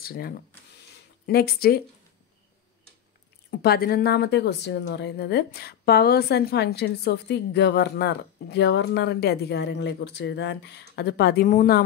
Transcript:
ആണ്. Next 11-ാമത്തെ question എന്ന് പറയുന്നത് powers and functions of the governor, ഗവർണറിന്റെ അധികാരങ്ങളെക്കുറിച്ച് എഴുതാൻ. അത് 13-ാമത്തെ.